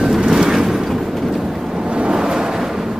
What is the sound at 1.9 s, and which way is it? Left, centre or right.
Waves, right.